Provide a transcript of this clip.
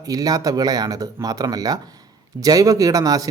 ഇല്ലാത്ത വിളയാണിത്. മാത്രമല്ല, ജൈവ കീടനാശിനി.